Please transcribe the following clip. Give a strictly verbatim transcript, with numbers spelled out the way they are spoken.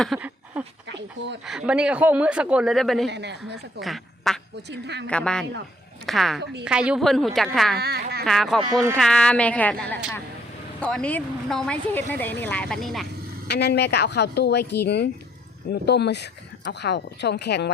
ไก่โพด บันนี้ก็โค้งมือสะกดเลยได้อบันนี้ เนี่ยเมื่อสะกด ค่ะไปะ กูชินทาง กลับบ้าน ค่ะใครอยู่เพิ่นหูจักทาง ค่ะ ขอบคุณค่ะแม่แคท นั่นแหละค่ะ ตอนนี้หน่อไม้ที่เฮ็ดในใดนี่หลายบัดนี้น่ะ อันนั้นแม่ก็เอาข้าวตู้ไว้กิน หนูต้มมาเอาข้าวช่องแข็งไว้